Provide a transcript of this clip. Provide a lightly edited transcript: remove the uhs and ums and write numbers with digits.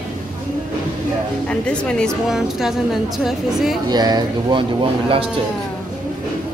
Yeah. And this one is one 2012, is it? Yeah, the one we last checked.